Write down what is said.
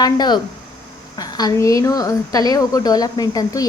And ಏನು ತಲೆ ಹೋಗೋ ಡೆವಲಪ್ಮೆಂಟ್ ಅಂತೂ.